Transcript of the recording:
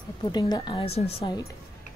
By putting the eyes inside.